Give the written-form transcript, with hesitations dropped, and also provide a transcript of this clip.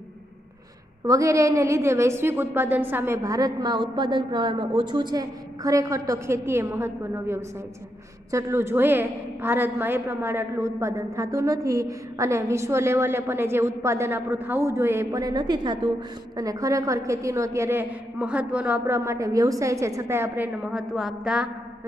વગેરેને લીધે વૈશ્વિક ઉત્પાદન સામે ભારતમાં ઉત્પાદન પ્રમાણમાં ઓછું છે. ખરેખર તો ખેતી એ મહત્ત્વનો વ્યવસાય છે. જેટલું જોઈએ ભારતમાં એ પ્રમાણે આટલું ઉત્પાદન થતું નથી અને વિશ્વ લેવલે પણ જે ઉત્પાદન આપણું થવું જોઈએ એ પણ નથી થતું. અને ખરેખર ખેતીનો અત્યારે મહત્ત્વનો આપણા માટે વ્યવસાય છે, છતાંય આપણે એને મહત્ત્વ આપતા.